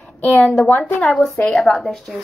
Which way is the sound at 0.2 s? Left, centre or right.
Left.